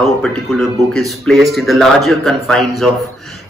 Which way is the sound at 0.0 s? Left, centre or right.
Centre.